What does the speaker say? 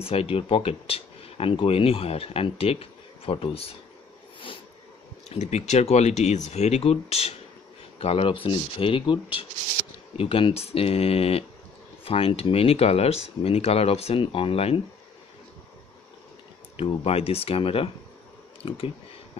Inside your pocket and go anywhere and take photos. The picture quality is very good, color option is very good. You can find many colors, many color option online to buy this camera. Okay.